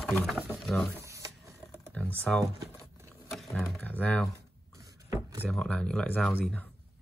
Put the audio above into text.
Kỳ. Rồi, đằng sau làm cả dao, xem họ làm những loại dao gì nào.